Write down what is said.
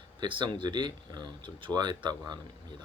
백성들이 좀 좋아했다고 합니다.